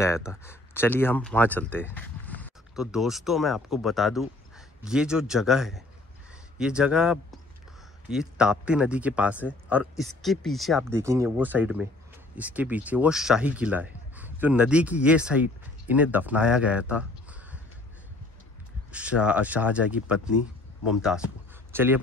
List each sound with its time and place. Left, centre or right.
0.0 s a man's voice: centre
18.9 s speech: centre